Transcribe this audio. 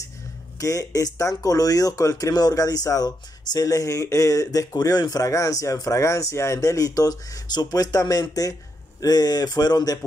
Que están coludidos con el crimen organizado, se les descubrió en fragancia, en delitos, supuestamente fueron depurados.